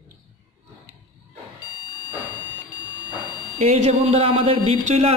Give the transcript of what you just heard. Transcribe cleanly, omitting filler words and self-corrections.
এই যে বন্ধুরা আমাদের বিপ চলে।